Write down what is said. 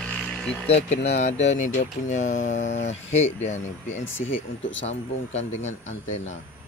Kita kena ada ni dia punya head dia ni, BNC head untuk sambungkan dengan antena.